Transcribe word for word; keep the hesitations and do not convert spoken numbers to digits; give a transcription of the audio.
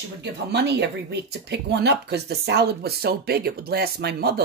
She would give her money every week to pick one up because the salad was so big it would last my mother.